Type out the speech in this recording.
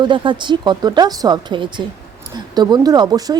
দেখাচ্ছি কতটা সফট হয়েছে। তো বন্ধুরা, অবশ্যই।